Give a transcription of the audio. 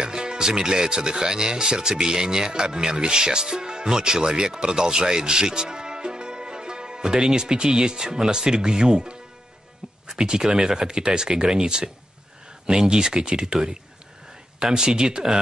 Замедляется дыхание, сердцебиение, обмен веществ. Но человек продолжает жить. В долине Спити есть монастырь Гью в 5 километрах от китайской границы, на индийской территории. Там сидит